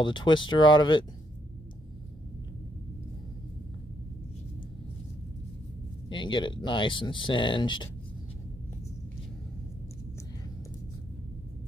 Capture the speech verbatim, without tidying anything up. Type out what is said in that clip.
The twister out of it and get it nice and singed.